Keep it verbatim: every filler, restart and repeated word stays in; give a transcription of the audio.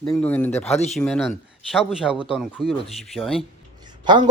냉동했는데 받으시면은 샤브샤브 또는 구이로 드십시오.